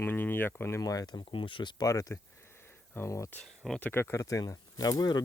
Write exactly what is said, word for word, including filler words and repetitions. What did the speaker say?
Мені ніякого немає там комусь щось парити. А от, от така картина. А ви робіть.